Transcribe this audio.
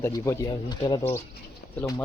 માતાજી પહોંચી આવે છે. પહેલાં તો ચલો.